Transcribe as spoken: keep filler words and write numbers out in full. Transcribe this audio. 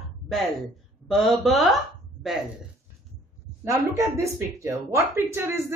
Bell. B, B, bell. Now look at this picture. What picture is this?